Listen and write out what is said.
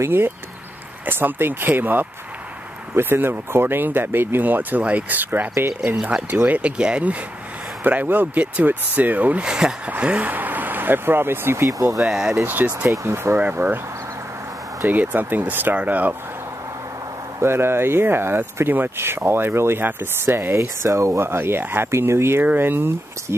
It, something came up within the recording that made me want to like scrap it and not do it again. But I will get to it soon. I promise you people that. It's just taking forever to get something to start up. But yeah, that's pretty much all I really have to say. So yeah, Happy New Year and see you.